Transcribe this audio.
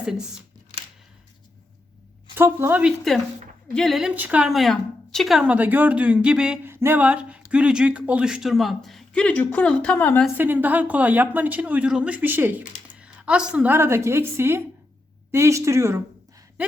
Toplama bitti. Gelelim çıkarmaya. Çıkarmada gördüğün gibi ne var? Gülücük oluşturma. Gülücük kuralı tamamen senin daha kolay yapman için uydurulmuş bir şey. Aslında aradaki eksiği değiştiriyorum. Ne